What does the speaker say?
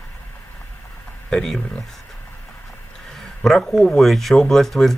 Рівність. Враховуючи область.